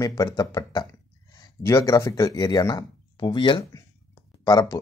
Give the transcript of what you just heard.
தனிமைப்படுத்தப்பட்ட ஜியோகிராஃபிக்கல் ஏரியானா புவியியல் பரப்பு.